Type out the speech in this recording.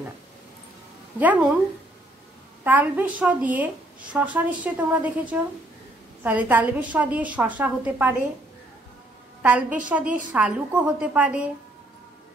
না। যেমন তালবেশ দিয়ে শশা নিশ্চয় তোমরা দেখেছো, তাহলে তালবেশ দিয়ে শশা হতে পারে, তালবেশ দিয়ে শালুকও হতে পারে।